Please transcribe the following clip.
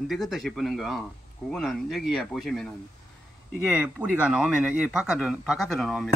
안 되겠다 싶는 거, 그거는 여기에 보시면은 이게 뿌리가 나오면은 이 바깥으로 나옵니다.